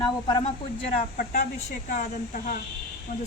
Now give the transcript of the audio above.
ನಾವು ಪರಮಪೂಜ್ಯರ ಪಟ್ಟಾಭಿಷೇಕ ಆದಂತಹ ಒಂದು.